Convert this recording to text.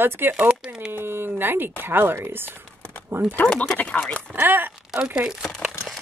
Let's get opening 90 calories. One pack. Don't look at the calories. Okay.